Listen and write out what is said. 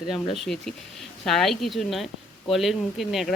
আমরা শুয়েছি। সারাই কিছু নয়, কলের মুখে ন্যাকড়া।